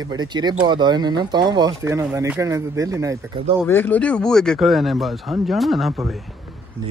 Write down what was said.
بڑے چرے بعد آئے نیں نا، تاں واسطے ایہناں دا نکلنے تے دل ہی نہیں پیا کردا۔ اوہ ویکھ لو جی، بوہے اگے کھڑے نیں، بس ہن جانا نہ پوے۔